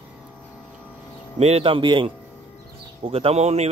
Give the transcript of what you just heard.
Mire también, porque estamos a un nivel.